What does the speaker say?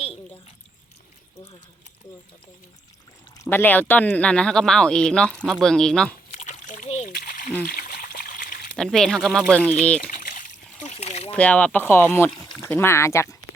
บัดแล้วตอนนั้นนะเขาก็มาเอาอีกเนาะมาเบิ่งอีกเนาะ ตอนเพลเขาก็มาเบิ่งอีก เพื่อว่าปลาคอหมดขึ้นมาจาก